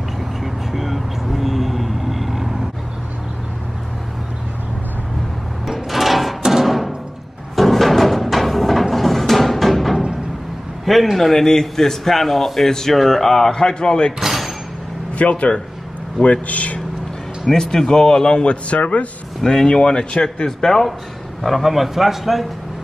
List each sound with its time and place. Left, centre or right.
0.4 s vehicle: centre
5.7 s drawer open or close: centre
6.4 s music: centre
10.9 s a man's voice: centre; by 14.1 s left
14.2 s a sound: centre
15.1 s a man's voice: left
17.5 s speech: centre; by 19.0 s left
19.4 s speech: centre
20.4 s a man's voice: centre
21.4 s a man's voice: centre